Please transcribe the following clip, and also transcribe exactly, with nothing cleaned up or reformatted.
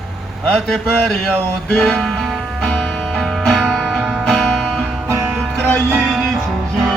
А тепер я один. Тут країні чужій.